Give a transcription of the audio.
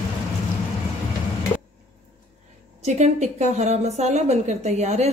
Chicken tikka हरा मसाला बनकर तैयार है।